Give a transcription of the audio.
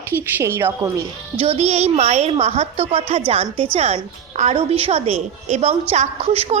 ঠিক সেই রকমই। যদি এই মায়ের মাহাত্ম্য কথা জানতে চান আরও বিশদে এবং চাক্ষুষ।